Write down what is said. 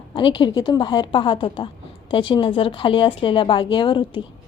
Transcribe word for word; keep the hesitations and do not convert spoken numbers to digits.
आणि खिडकीतून बाहेर पाहत होता. त्याची नजर खाली असलेल्या बागेवर होती.